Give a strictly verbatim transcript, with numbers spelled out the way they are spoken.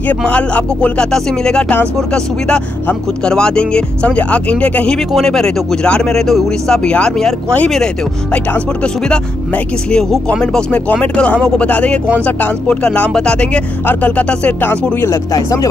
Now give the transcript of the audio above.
ये माल आपको कोलकाता से मिलेगा, ट्रांसपोर्ट का सुविधा हम खुद करवा देंगे, समझे। आप इंडिया कहीं भी कोने पर रहते हो, गुजरात में रहते हो, उड़ीसा, बिहार में, यार कहीं भी रहते हो भाई, ट्रांसपोर्ट का सुविधा मैं किस लिए हूँ, कमेंट बॉक्स में कमेंट करो, हम आपको बता देंगे कौन सा ट्रांसपोर्ट का नाम बता देंगे और कलकत्ता से ट्रांसपोर्ट ये लगता है, समझे।